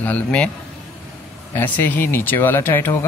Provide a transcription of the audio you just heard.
हालत में। ऐसे ही नीचे वाला टाइट होगा।